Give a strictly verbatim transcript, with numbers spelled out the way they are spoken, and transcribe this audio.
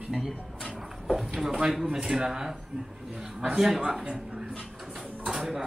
Sini aja. Oke, Bapak Ibu masih istirahat. Ya, makasih ya, Pak. Ya. Mari, Pak.